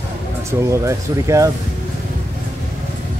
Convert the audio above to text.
That's all there. Swadee.